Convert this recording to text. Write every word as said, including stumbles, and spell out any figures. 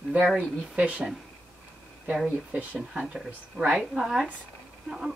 Very efficient, very efficient hunters. Right, Fox? No, I'm